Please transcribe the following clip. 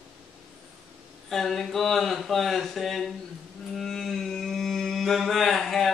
And the guy on the phone said, no matter how